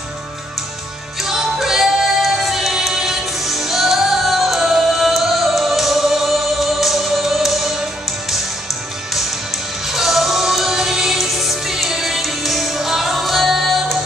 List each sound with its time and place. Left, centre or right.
1.2 s music: centre
9.8 s music: centre